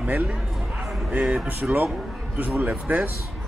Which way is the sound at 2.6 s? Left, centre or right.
Right.